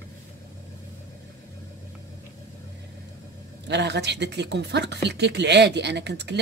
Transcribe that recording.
راه غتحدث لكم فرق في الكيك العادي، أنا كنتكلم.